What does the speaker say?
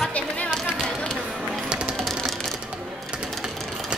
待って、譜面わかんない。どうしたのこれ。